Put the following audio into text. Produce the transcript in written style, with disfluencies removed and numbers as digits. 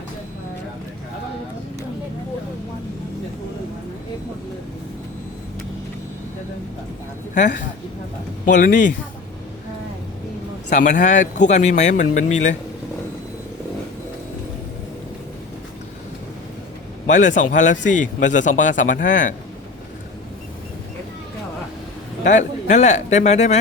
ฮะ หมดแล้วนี่ ใช่มีหมด 3,500คู่กันมีไหมมันมีเลย ไว้เหลือ2,000แล้วสิมันเหลือ2,000กับ3,500ได้นั่นแหละได้ไหมได้ไหม